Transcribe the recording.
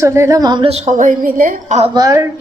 চলে এলাম আমরা সবাই মিলে আবার।